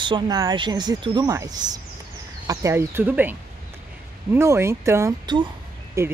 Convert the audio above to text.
Personagens e tudo mais. Até aí tudo bem. No entanto, ele